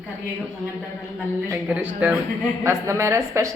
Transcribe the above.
കറിയും അങ്ങനത്തെ നല്ല ഭയങ്കര ഇഷ്ടമാണ്. വസന്തമേരെ സ്പെഷ്യൽ.